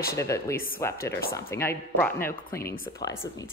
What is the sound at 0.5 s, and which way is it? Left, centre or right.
Speech, left.